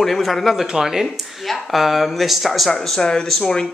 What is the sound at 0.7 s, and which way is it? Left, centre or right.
Speech, centre.